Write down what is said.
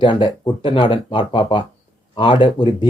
നൂറ്റാണ്ട് കുട്ടനാടൻ മാർപ്പാപ്പ. ആട് ഒരു.